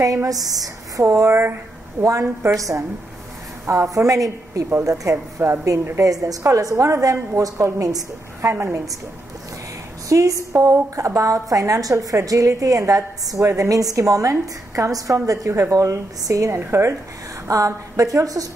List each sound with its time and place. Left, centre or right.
0.0 s a woman's voice: right
2.0 s a woman's voice: right
5.1 s a sound: right
5.7 s a woman's voice: right
6.4 s a woman's voice: right
8.4 s a woman's voice: right
10.0 s a sound: right
11.1 s a woman's voice: right
15.2 s a woman's voice: right
16.4 s a woman's voice: right
17.5 s a woman's voice: right